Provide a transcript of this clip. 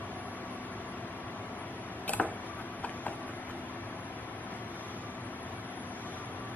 (no speech)